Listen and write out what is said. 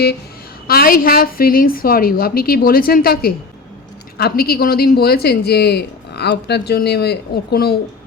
I have feelings for you. আপনি কি বলেছেন তাকে? আপনি কি কোনো দিন বলেছেন যে আপনার জন্যে কোনো